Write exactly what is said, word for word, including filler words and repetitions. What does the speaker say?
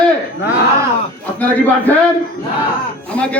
আপনারা কি পারছেন? আমাকে।